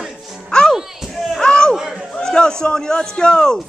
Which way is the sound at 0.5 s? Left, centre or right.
Centre.